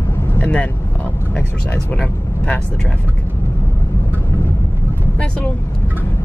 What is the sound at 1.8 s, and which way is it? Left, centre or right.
Speech, left.